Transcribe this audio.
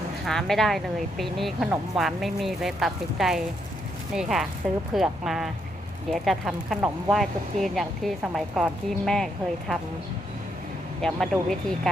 หาไม่ได้เลย ปีนี้ขนมหวานไม่มีเลยตัดสินใจ นี่ค่ะ ซื้อเผือกมา เดี๋ยวจะทำขนมไหว้ตรุษจีนอย่างที่สมัยก่อนที่แม่เคยทำเดี๋ยวมาดูวิธีการ